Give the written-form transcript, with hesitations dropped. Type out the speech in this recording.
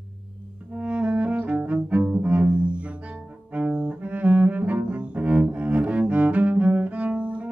(no speech)